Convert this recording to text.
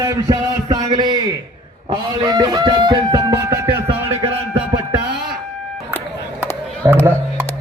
शाळा Sangli, all India champion संभाता त्या सावर्डेकरांचा पट्टा.